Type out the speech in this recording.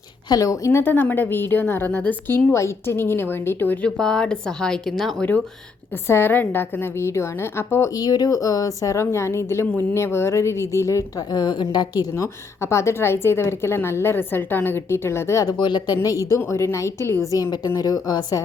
Hello, ഇന്നത്തെ നമ്മുടെ video എന്ന് പറയുന്നത് സ്കിൻ വൈറ്റനിങ്ങിന് വേണ്ടിയിട്ട് ഒരുപാട് സഹായിക്കുന്ന ഒരു സെറം ഉണ്ടാക്കുന്ന വീഡിയോ ആണ്. അപ്പോൾ ഈ ഒരു സെറം ഞാൻ ഇതിൽ മുന്നേ വേറൊരു രീതിയിൽ ഉണ്ടാക്കിയിരുന്നു. അപ്പോൾ അത് ട്രൈ ചെയ്തവർക്കെല്ലാം നല്ല റിസൾട്ടാണ് കിട്ടിയിട്ടുള്ളത്. അതുപോലെ തന്നെ ഇതും ഒരു നൈറ്റിൽ യൂസ് ചെയ്യാൻ പറ്റുന്നൊരു.